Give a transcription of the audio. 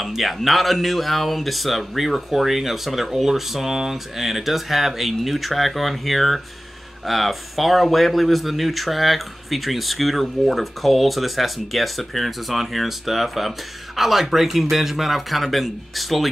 Yeah, not a new album, just a re-recording of some of their older songs, and it does have a new track on here. Far Away, I believe, is the new track, featuring Scooter Ward of Cold. So this has some guest appearances on here and stuff. I like Breaking Benjamin. I've kind of been slowly